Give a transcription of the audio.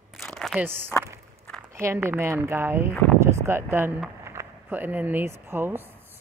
His handyman guy just got done putting in these posts.